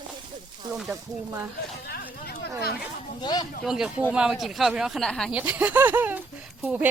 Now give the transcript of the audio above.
ลงจากภูมา ลงจากภูมา มากินข้าวพี่น้อง คณะหาเห็ด ภูเพ